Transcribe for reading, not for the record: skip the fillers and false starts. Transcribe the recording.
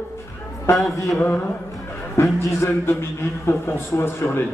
Environ une dizaine de minutes pour qu'on soit sur les lieux.